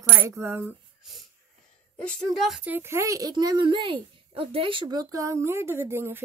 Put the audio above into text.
Waar ik woon. Dus toen dacht ik, hé, ik neem hem mee. Op deze bult kan ik meerdere dingen.